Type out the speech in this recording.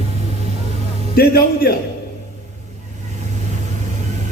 ते जाऊ द्या.